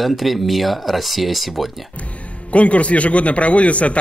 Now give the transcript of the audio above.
Центре МИА «Россия сегодня». Конкурс ежегодно проводится.